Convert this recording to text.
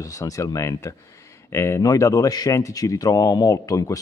Sostanzialmente. Noi da adolescenti ci ritrovavamo molto in questo.